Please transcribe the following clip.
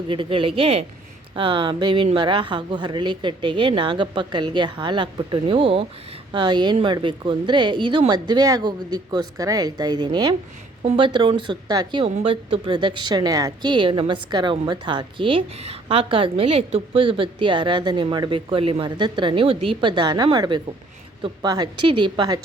ಗಿಡಗಳಿಗೆ, ಬೇವಿನ ಮರ ಹಾಗೂ ಹರಳಿಕಟ್ಟೆಗೆ, ನಾಗಪ್ಪ ಕಲ್ಲಿಗೆ ಹಾಲು ಹಾಕ್ಬಿಟ್ಟು ನೀವು ಏನು ಮಾಡಬೇಕು ಅಂದರೆ, ಇದು ಮದುವೆ ಆಗೋದಕ್ಕೋಸ್ಕರ ಹೇಳ್ತಾ ಇದ್ದೀನಿ. 9 ರೌಂಡ್ ಸುತ್ತಾಕಿ 9 ಪ್ರದಕ್ಷಿಣೆ ಹಾಕಿ ನಮಸ್ಕಾರ 9 ಹಾಕಿ, ಹಾಕಾದ್ಮೇಲೆ ತುಪ್ಪದ ಬತ್ತಿ ಆರಾಧನೆ ಮಾಡಬೇಕು. ಅಲ್ಲಿ ಮರದ ಹತ್ರ ನೀವು ದೀಪದಾನ ಮಾಡಬೇಕು. ತುಪ್ಪ ಹಚ್ಚಿ ದೀಪ ಹಚ್ಚಿ.